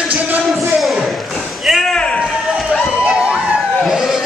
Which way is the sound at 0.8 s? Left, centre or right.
Centre.